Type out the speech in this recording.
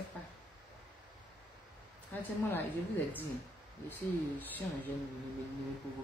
Pas. Actuellement, là, je vous ai dit, je suis un jeune, ne me provoquez.